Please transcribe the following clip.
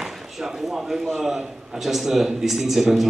Și acum avem această distinție pentru